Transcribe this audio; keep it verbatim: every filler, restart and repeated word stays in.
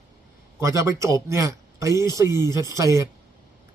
กว่าจะไปจบเนี่ยตีสี่เศษ